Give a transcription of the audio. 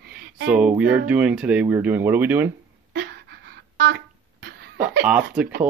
So we are doing today, we are doing, what are we doing? Optical.